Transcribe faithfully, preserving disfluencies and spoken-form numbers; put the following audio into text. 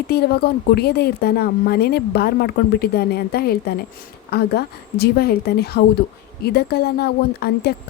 ಇರುವಾಗ ಅವ್ನು ಕುಡಿಯೋದೇ ಇರ್ತಾನ, ಮನೆಯೇ ಬಾರ್ ಮಾಡ್ಕೊಂಡು ಬಿಟ್ಟಿದ್ದಾನೆ ಅಂತ ಹೇಳ್ತಾನೆ. ಆಗ ಜೀವ ಹೇಳ್ತಾನೆ, ಹೌದು, ಇದಕ್ಕೆಲ್ಲ ನಾವು ಒಂದು ಅಂತ್ಯ.